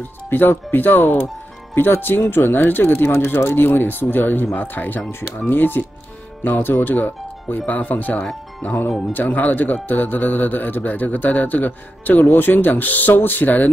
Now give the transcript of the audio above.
比较精准，但是这个地方就是要利用一点塑胶东西把它抬上去啊，捏紧，然后最后这个尾巴放下来，然后呢，我们将它的这个对不对？这个大家这个螺旋桨收起来的。